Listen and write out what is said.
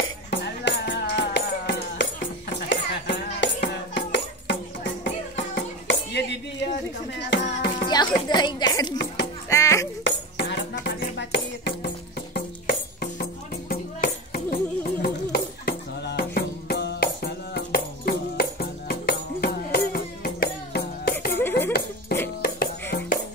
Alah. Iya di dia di kamera. Ya udah dan. Dan. Harapna ka dia bacit. Salatullah salamullah ala.